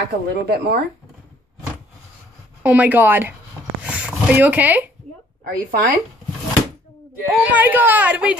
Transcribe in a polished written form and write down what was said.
Back a little bit more. Oh my god. Are you okay? Yep. Are you fine? Oh my god, we